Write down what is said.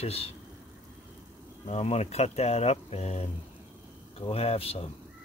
Now I'm going to cut that up and go have some.